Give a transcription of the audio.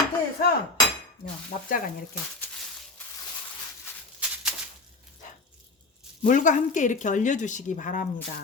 상태에서 납작한 이렇게 물과 함께 이렇게 얼려주시기 바랍니다.